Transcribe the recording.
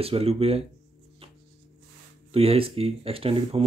Value पे है। तो यह इसकी एक्सटेंडेड फॉर्म।